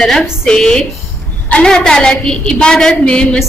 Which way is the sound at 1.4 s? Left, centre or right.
Left.